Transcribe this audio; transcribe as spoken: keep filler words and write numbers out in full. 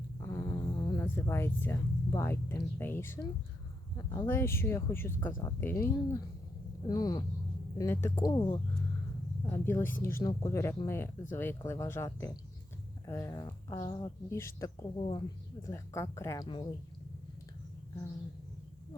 Називається White Temptation. Але що я хочу сказати, він, ну, не такого білосніжного кольору, як ми звикли вважати, а більш такого злегка кремовий.